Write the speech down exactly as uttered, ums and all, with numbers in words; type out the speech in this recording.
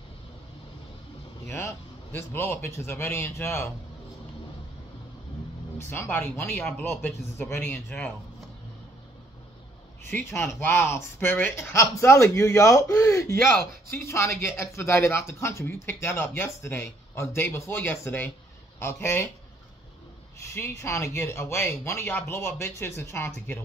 Yeah, this blow up bitch is already in jail. Somebody, one of y'all blow up bitches is already in jail. She trying to, wow, spirit. I'm telling you, yo. Yo, she's trying to get expedited out the country. You picked that up yesterday or the day before yesterday. Okay? She trying to get away. One of y'all blow up bitches is trying to get away.